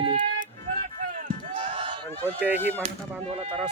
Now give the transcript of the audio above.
कारण कोणत्याही मराठा बांधवाला त्रास.